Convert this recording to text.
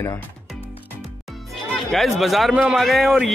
Guys बाजार में हम आ गए हैं और।